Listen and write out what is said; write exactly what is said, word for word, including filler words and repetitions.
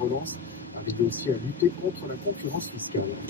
Relance, arriver aussi à lutter contre la concurrence fiscale.